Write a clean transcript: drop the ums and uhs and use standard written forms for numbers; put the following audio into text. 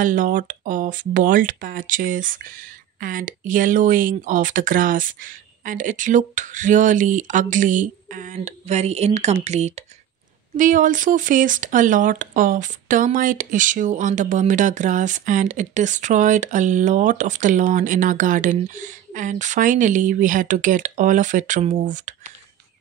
A lot of bald patches and yellowing of the grass, and it looked really ugly and very incomplete. We also faced a lot of termite issue on the Bermuda grass, and it destroyed a lot of the lawn in our garden, and finally we had to get all of it removed.